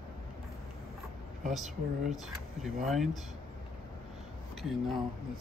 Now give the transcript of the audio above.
Fast forward, rewind. Okay, now let's